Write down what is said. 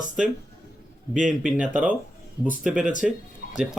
আস্তে বিএনপির নেতারাও বুঝতে পেরেছে যে।